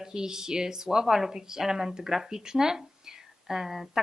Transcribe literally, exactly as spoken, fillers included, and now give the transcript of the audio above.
Jakieś słowa lub jakiś element graficzny. Tak.